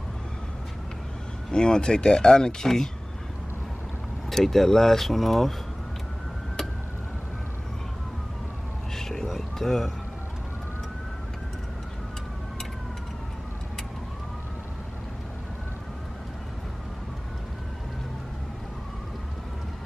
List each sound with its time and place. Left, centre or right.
1.5 s speech: left
4.3 s speech: centre
8.9 s a sound: centre